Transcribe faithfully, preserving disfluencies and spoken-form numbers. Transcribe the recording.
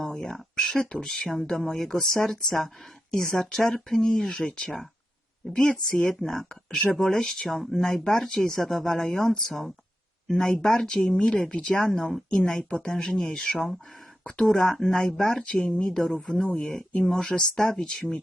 Moja, przytul się do mojego serca i zaczerpnij życia. Wiedz jednak, że boleścią najbardziej zadowalającą, najbardziej mile widzianą i najpotężniejszą, która najbardziej mi dorównuje i może stawić mi